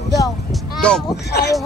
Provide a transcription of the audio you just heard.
Dog. Dog.